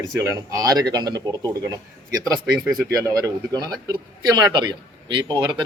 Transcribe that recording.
അടിച്ച് കളയണം, ആരൊക്കെ കണ്ടന്റ് പുറത്തു കൊടുക്കണം, എത്ര സ്ക്രീൻ സ്പേസ് കിട്ടിയാലും അവരെ ഒതുക്കണം എന്നൊക്കെ കൃത്യമായിട്ടറിയാം. ഇപ്പോൾ ഓരോരുത്തർ.